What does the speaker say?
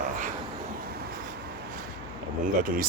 뭔가 좀.